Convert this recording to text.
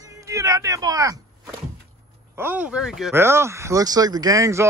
Get out there, boy. Oh, very good. Well, looks like the gang's all